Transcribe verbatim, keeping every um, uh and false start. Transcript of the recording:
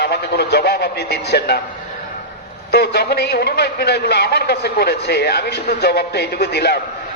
আমাকে কোনো জবাব আপনি দিচ্ছেন না। তো যখন এই অনুনয় বিনয়গুলো আমার কাছে করেছে, আমি শুধু জবাবটা এইটুকু দিলাম।